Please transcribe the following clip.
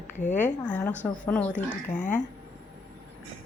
இருக்குது. அதனால் சுஃப்னு ஊற்றிக்கிட்டு இருக்கேன்.